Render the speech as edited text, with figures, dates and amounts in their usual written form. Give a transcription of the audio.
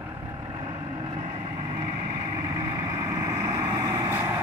(no speech)